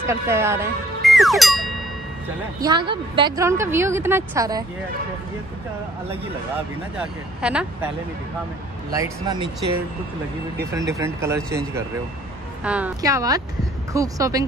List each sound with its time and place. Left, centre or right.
0.0 s speech: centre
2.6 s a woman's voice: centre
7.4 s speech: centre
8.9 s a woman's voice: centre
10.7 s a woman's voice: centre